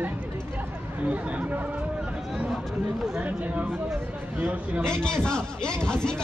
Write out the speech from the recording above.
एक ही साथ एक हंसी का।